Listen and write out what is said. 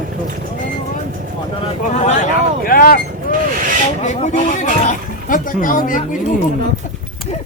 เอาเบรกบ่อยู่นี่นะ แต่เก่าเบรกบ่อยู่